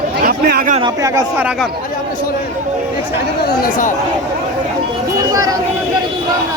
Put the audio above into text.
আপনি আগান, আপনি আগান স্যার, আগান।